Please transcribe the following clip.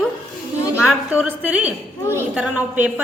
ಮಾಡಿ ತೋರಿಸ್ತೀರಿ? ಈ ಥರ ನಾವು ಪೇಪರ್.